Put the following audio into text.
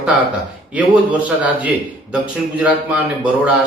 હતા. એવો જ વરસાદ આજે દક્ષિણ ગુજરાતમાં અને બરોડા.